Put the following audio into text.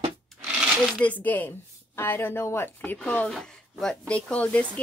Is this game. I don't know what they call this game.